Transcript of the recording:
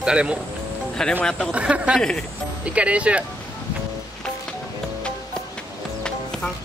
誰もやったことない。一回練習。